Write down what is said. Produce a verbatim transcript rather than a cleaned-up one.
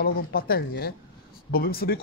patelnię, bo bym sobie